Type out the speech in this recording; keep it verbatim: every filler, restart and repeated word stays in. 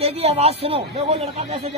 की आवाज सुनो, देखो लड़का कैसे।